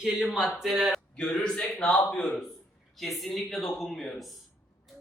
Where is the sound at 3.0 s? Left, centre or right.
Centre.